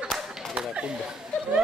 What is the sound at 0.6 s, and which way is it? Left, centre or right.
Chatter, right.